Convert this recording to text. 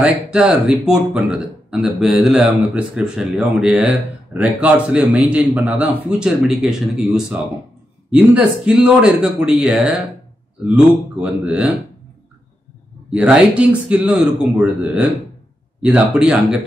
கரெக்டாக ரிப்போர்ட் பண்ணுறது, அந்த இதில் அவங்க ப்ரிஸ்கிரிப்ஷன்லேயோ அவங்களுடைய ரெக்கார்ட்ஸ்லேயோ மெயின்டைன் பண்ணாதான் ஃபியூச்சர் மெடிக்கேஷனுக்கு யூஸ் ஆகும். இந்த ஸ்கில்லோடு இருக்கக்கூடிய லூக் வந்து ரைட்டிங் ஸ்கில்லும் இருக்கும் பொழுது இது அப்படியே அங்கே.